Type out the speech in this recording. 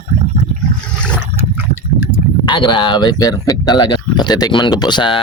Ah, grabe, perfect talaga. Patitikman ko po sa